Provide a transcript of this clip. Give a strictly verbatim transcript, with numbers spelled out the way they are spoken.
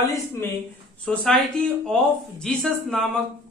में society of Jesus नामक।